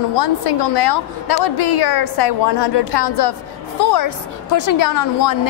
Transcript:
One single nail, that would be your, say, 100 pounds of force pushing down on one nail.